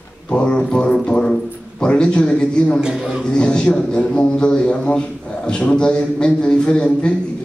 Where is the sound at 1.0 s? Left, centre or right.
Centre.